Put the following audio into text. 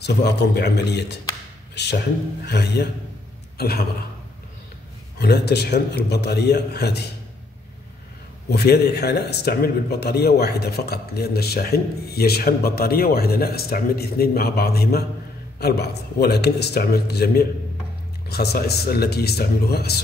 سوف أقوم بعملية الشحن. ها هي الحمراء، هنا تشحن البطارية هذه، وفي هذه الحالة أستعمل بالبطارية واحدة فقط، لأن الشاحن يشحن بطارية واحدة، لا أستعمل اثنين مع بعضهما البعض، ولكن استعملت جميع الخصائص التي يستعملها.